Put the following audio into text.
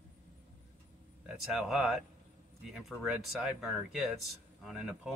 That's how hot the infrared side burner gets on an